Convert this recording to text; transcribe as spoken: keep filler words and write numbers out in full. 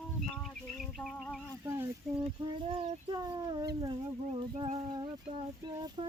नागोबा. पाच फळाचा नागोबा, पाच.